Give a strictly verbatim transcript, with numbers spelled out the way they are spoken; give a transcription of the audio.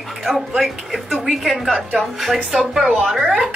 Oh, like if The Weeknd got dunked, like soaked by water.